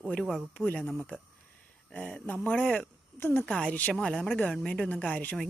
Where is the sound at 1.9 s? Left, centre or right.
Left.